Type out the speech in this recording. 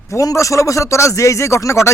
15-16 বছর তোরা যে যে ঘটনা ঘটাই।